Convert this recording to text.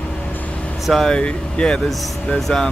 So yeah, there's